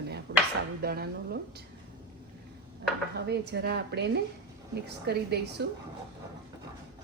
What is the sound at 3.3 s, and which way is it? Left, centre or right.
A woman's voice, right.